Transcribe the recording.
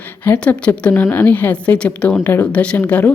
Hats off చెప్తున్నాను అని SI చెప్తూ ఉంటాడు. దర్శన్ గారు.